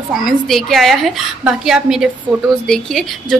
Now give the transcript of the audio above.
Performance दे के आया है। बाकी आप मेरे फ़ोटोज़ देखिए जो।